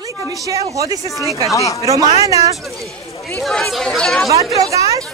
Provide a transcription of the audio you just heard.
Slika, Michelle, hodi se slikati. Romana! Vatrogasci!